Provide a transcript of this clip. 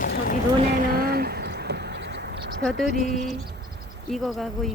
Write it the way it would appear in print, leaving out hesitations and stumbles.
저기 논에는 벼들이 익어가고.